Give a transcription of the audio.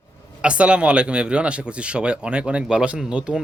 আসসালামু আলাইকুম এভরিওয়ান, আশা করছি সবাই অনেক অনেক ভালো আছেন। নতুন